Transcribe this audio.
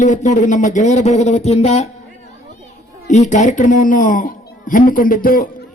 ಇವತ್ತು ನೋಡಿ ನಮ್ಮ ಗೆಳೆಯರ ಬಳಗದ ವತಿಯಿಂದ ಈ ಕಾರ್ಯಕ್ರಮವನ್ನು ಹಮ್ಮಿಕೊಂಡಿದ್ದು.